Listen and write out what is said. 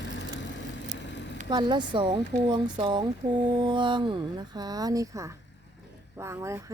วันละ2 พวง2 พวงนะคะ นี่ค่ะ วางไว้ให้